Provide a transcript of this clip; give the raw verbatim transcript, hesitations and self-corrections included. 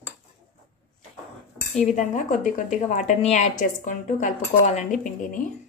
ఈ విధంగా కొద్ది కొద్దిగా వాటర్ని యాడ్ చేసుకుంటూ కలుపుకోవాలండి పిండిని.